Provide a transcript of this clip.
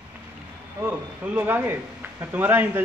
ओ, तुम लोग आ गए, मैं तुम्हारा इंतजार।